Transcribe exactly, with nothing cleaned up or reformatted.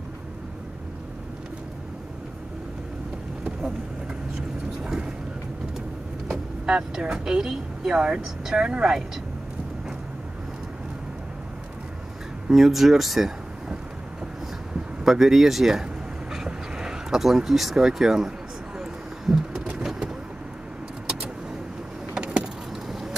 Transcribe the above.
After eighty yards, turn right. Нью-Джерси. Побережье Атлантического океана.